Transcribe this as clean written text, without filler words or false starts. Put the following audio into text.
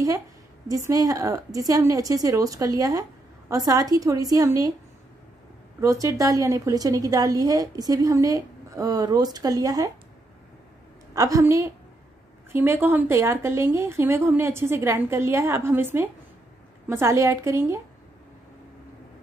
है जिसे हमने अच्छे से रोस्ट कर लिया है। और साथ ही थोड़ी सी हमने रोस्टेड दाल यानी फुले चने की दाल ली है, इसे भी हमने रोस्ट कर लिया है। अब हमने खीमे को हम तैयार कर लेंगे। खीमे को हमने अच्छे से ग्राइंड कर लिया है। अब हम इसमें मसाले ऐड करेंगे।